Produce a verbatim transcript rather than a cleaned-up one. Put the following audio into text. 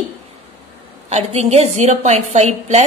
அடுத்து இங்க zero point five plus.